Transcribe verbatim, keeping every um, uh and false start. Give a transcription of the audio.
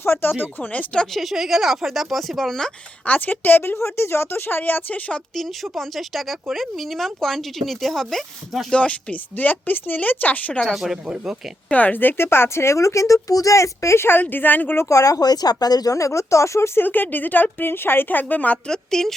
Offer ততক্ষণ, stock শেষ হয়ে গেলে অফার দেওয়া পসিবল না। আজকে টেবিল ভর্তি যত শাড়ি আছে সব তিনশো পঞ্চাশ টাকা করে, মিনিমাম কোয়ান্টিটি নিতে হবে দশ পিস, দুই এক পিস নিলে চারশো টাকা করে পড়বে। ওকে, দেখতে পাচ্ছেন এগুলো কিন্তু পূজা স্পেশাল ডিজাইনগুলো করা হয়েছে আপনাদের জন্য। এগুলো তসর সিল্কের ডিজিটাল প্রিন্ট শাড়ি থাকবে মাত্র তিনশো।